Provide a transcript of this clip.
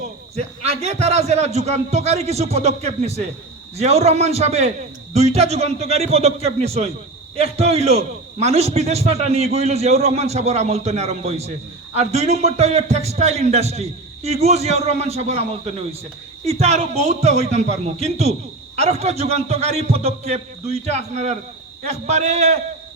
যে আগে তারা যারা যুগান্তকারী কিছু পদক্ষেপ নিছে, জিয়াউর রহমান সাহেব দুইটা যুগান্তকারী পদক্ষেপ নিছে। একটা হইল মানুষ বিদেশ পাঠানি, ইগো হইল জিয়াউর রহমান সাহেবের আমলতনে আরম্ভ হইছে। আর দুই নম্বরটা হইল textile industry, ego Ziaur Rahman সাহেবের আমলতনে হইছে। ইটা আরো বহুত হইতাম পারমু, কিন্তু আর একটা যুগান্তকারী পদক্ষেপ দুইটা আপনার একবারে।